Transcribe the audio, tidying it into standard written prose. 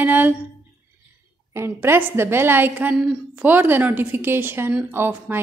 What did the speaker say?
Channel and press the bell icon for the notification of my